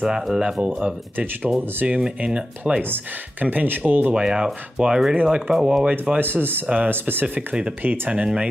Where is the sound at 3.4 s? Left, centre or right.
Right.